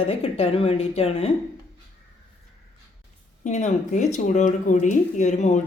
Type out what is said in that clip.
കിട്ടാനും വേണ്ടിയിട്ടാണ്. ഇനി നമുക്ക് ചൂടോട് കൂടി ഈ ഒരു മോൾഡ്.